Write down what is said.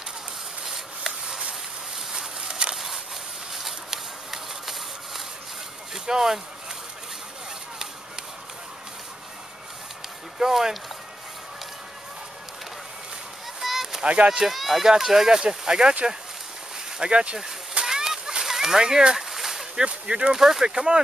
Keep going. Keep going. I got you. I got you. I got you. I got you. I got you. I'm right here. You're doing perfect. Come on.